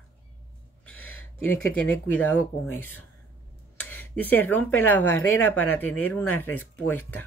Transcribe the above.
Tienes que tener cuidado con eso. Dice, rompe la barrera para tener una respuesta.